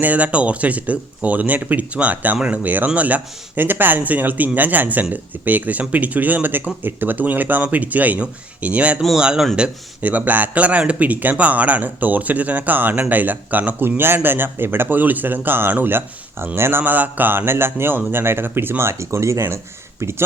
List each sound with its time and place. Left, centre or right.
0.0 s a man's voice: right
9.6 s speech: right